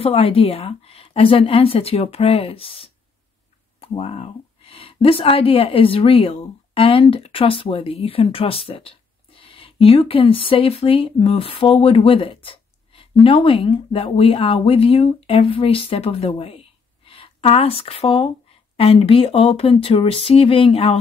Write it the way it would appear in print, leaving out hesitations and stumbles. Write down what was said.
Idea as an answer to your prayers. Wow. This idea is real and trustworthy. You can trust it. You can safely move forward with it, knowing that we are with you every step of the way. Ask for and be open to receiving our